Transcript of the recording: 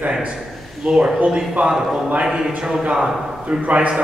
Thanks, Lord, Holy Father, Almighty and eternal God, through Christ.